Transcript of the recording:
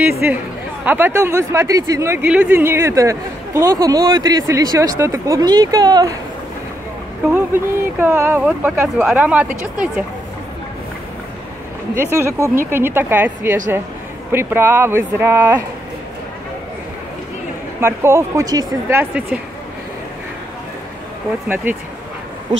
Рисе. А потом вы смотрите, многие люди не это, плохо моют рис или еще что-то. Клубника. Клубника. Вот показываю. Ароматы чувствуете? Здесь уже клубника не такая свежая. Приправы, зра. Морковку чистит. Здравствуйте. Вот, смотрите.